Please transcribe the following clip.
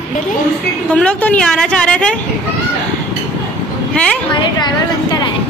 तुम लोग तो नहीं आना चाह रहे थे, हैं? हमारे ड्राइवर बनकर आए।